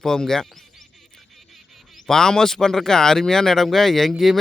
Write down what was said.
போகுங்க. Farm house பண்ணுறதுக்கு அருமையான இடம்ங்க. எங்கேயுமே.